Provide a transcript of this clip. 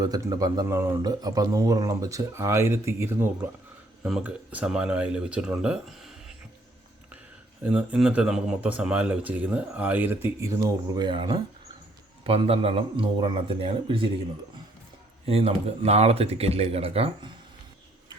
28-ന്റെ 12 എണ്ണം ഉണ്ട്. അപ്പോൾ 100 എണ്ണം വെച്ച് 1200 രൂപ നമുക്ക് സമ്മാനമായി ലഭിച്ചിട്ടുണ്ട്. ഇന്നത്തെ നമുക്ക് മൊത്തം സമ്മാനം ലഭിച്ചിരിക്കുന്നത് 1200 രൂപയാണ്. 12 എണ്ണം 100 എണ്ണത്തിന്റെയാണ് പിടിച്ചിരിക്കുന്നത്. ഇനി നമുക്ക് നാളത്തെ ടിക്കറ്റിലേക്ക് കടക്കാം.